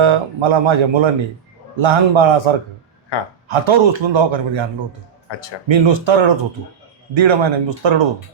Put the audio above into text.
मला माझ्या मुलांनी लहान बाळासारखं हातावर उचलून दवाखान्यामध्ये आणलं होतं. मी नुसता रडत होतो, 1.5 महिना मी नुसता रडत होतो.